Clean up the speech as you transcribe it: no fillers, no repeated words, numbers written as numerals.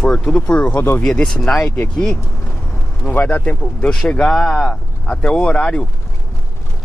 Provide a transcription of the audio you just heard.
For tudo por rodovia desse naipe aqui, não vai dar tempo de eu chegar até o horário.